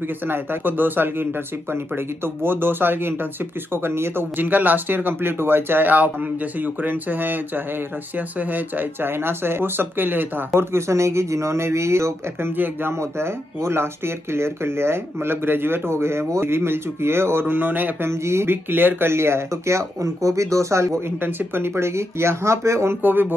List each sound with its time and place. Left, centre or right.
0.3 s speech: right
10.5 s speech: right
18.1 s speech: right
21.2 s speech: right